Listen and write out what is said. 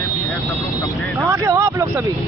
भी हैं, सब लोग समझें। कहाँ के हो आप लोग सभी?